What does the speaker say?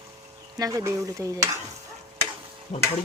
નાખી દે, ઓલું થઈ જાય.